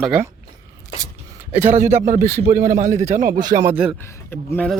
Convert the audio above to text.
টাকা। এছাড়া যদি আপনারা বেশি পরিমাণে মাল নিতে চান, অবশ্যই আমাদের ম্যানেজার।